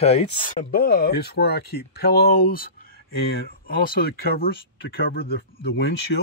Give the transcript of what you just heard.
Above is where I keep pillows and also the covers to cover the windshield.